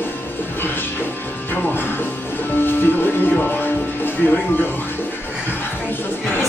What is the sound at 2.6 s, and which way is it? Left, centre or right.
Music, left.